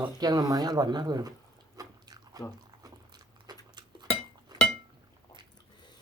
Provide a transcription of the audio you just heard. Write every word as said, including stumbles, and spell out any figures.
แกงหน่อไม้อร่อยมากเลย เหรอ